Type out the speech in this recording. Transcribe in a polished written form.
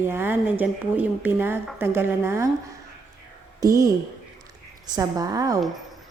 Ayan, nandyan po yung pinagtanggalan ng tea, sabaw.